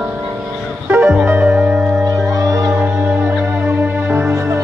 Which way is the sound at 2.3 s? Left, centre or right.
Right.